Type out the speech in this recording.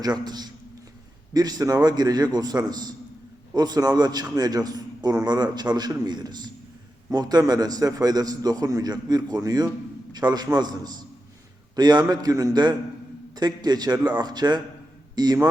Olacaktır. Bir sınava girecek olsanız, o sınavda çıkmayacak konulara çalışır mıydınız? Muhtemelen size faydası dokunmayacak bir konuyu çalışmazdınız. Kıyamet gününde tek geçerli akçe iman.